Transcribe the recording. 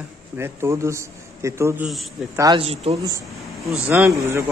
né? Ter todos os detalhes de todos os ângulos. Eu